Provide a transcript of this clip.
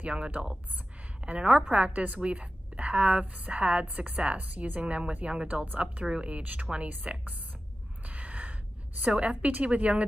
Young adults. And in our practice, we have had success using them with young adults up through age 26. So FBT with young